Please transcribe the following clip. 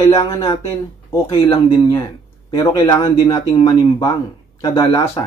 Kailangan natin, okay lang din yan. Pero kailangan din nating manimbang. Kadalasan,